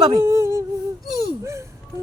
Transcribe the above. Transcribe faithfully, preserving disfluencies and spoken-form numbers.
Mami.